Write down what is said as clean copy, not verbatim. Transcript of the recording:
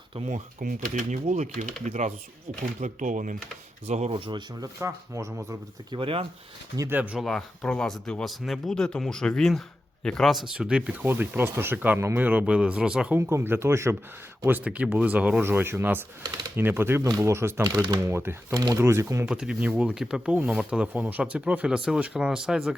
Тому, кому потрібні вулики, відразу з укомплектованим загороджувачем льотка, можемо зробити такий варіант. Ніде бджола пролазити у вас не буде, тому що він якраз сюди підходить просто шикарно. Ми робили з розрахунком для того, щоб ось такі були загороджувачі у нас і не потрібно було щось там придумувати. Тому, друзі, кому потрібні вулики ППУ, номер телефону в шапці профіля, силочка на наш сайт.